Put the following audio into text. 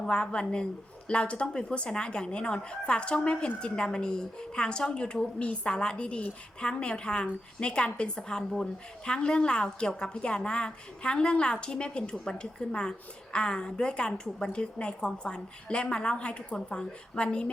ว่าวันหนึ่งเราจะต้องเป็นผู้ชนะอย่างแน่นอน ฝากช่องแม่เพนจินดามณี ทางช่อง YouTube มีสาระดีๆ ทั้งแนวทางในการเป็นสะพานบุญ ทั้งเรื่องราวเกี่ยวกับพญานาค ทั้งเรื่องราวที่แม่เพนถูกบันทึกขึ้นมา ด้วยการถูกบันทึกในความฝัน และมาเล่าให้ทุกคนฟัง วันนี้แม่